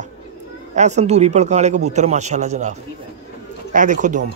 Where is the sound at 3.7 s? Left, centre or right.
Right.